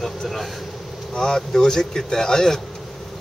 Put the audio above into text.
없더라. 아, 너가 제낄 때. 아니.